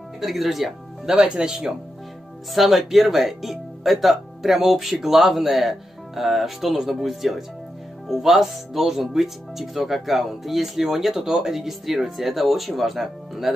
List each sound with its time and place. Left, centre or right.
0.2 s speech: centre
1.2 s speech: right
2.5 s speech: centre